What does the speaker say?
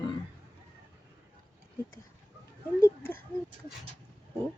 Halika. Halika, halika. Oh.